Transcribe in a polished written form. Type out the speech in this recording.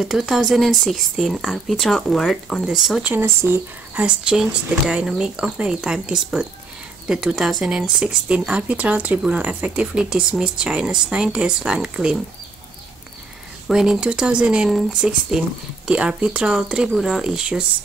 The 2016 Arbitral Award on the South China Sea has changed the dynamic of maritime dispute. The 2016 Arbitral Tribunal effectively dismissed China's 9-dash line claim. When in 2016, the Arbitral Tribunal issues